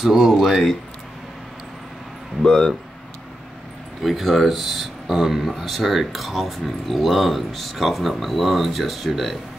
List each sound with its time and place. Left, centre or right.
0.0 s speech: centre
2.4 s speech: centre
4.0 s speech: centre